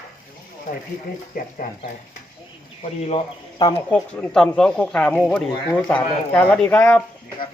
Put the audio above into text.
ใส่พริกให้จัดจานไป พอดีเราตำครกตำสองครกขาหมูพอดีครูสารอาจารย์สวัสดีครับ ดีครับ